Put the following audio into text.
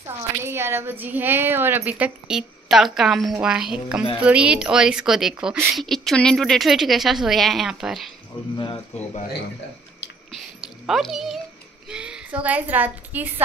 11:30 बजे है और अभी तक इतना काम हुआ है कंप्लीट। और इसको देखो, इस चुन्नी तो देखो कैसा सोया है यहाँ पर। और मैं तो और सो गाइस रात की।